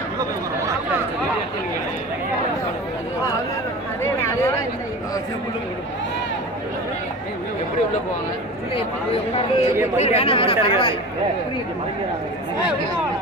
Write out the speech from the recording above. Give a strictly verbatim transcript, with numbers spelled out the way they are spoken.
எப்படி உள்ள போவாங்க?